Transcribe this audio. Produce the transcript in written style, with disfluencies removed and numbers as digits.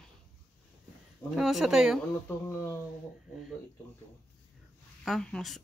Ano sa tayo? Ano to nga, ano ba itong to? Ah, mas.